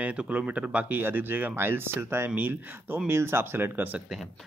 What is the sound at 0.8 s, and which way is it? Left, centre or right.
Speech, right.